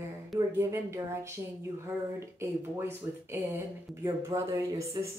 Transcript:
You were given direction, you heard a voice within your brother, your sister.